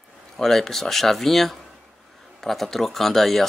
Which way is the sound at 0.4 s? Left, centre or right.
Centre.